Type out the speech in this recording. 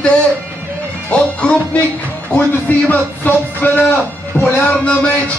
От Крупник, които си имат собствена полярна мечка.